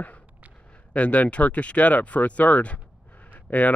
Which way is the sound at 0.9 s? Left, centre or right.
Left.